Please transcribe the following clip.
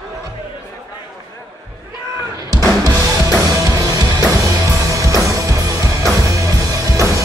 (no speech)